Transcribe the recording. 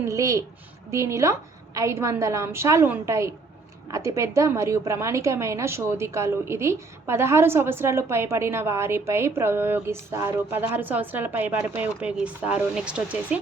దీనిలో 500 అంశాలు ఉంటాయి. అతిపెద్ద మరియు ప్రామాణికమైన శోధికలు. ఇది 16 సంవత్సరాలు పైబడిన వారిపై ప్రయోగిస్తారు. 16 సంవత్సరాల పైబడిపై ఉపయోగిస్తారు. నెక్స్ట్ వచ్చేసి.